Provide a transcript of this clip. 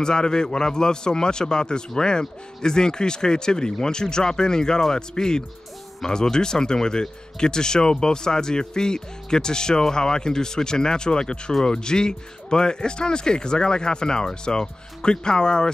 Out of it. What I've loved so much about this ramp is the increased creativity. Once you drop in and you got all that speed, might as well do something with it. Get to show both sides of your feet, get to show how I can do switch and natural like a true OG. But it's time to skate because I got like half an hour. So quick power hour.